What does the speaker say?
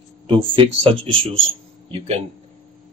To fix such issues, you can